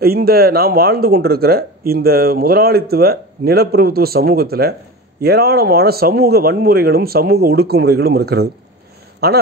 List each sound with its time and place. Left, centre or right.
0.0 s speech: right